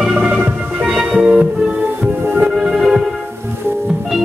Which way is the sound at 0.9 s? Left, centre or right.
Centre.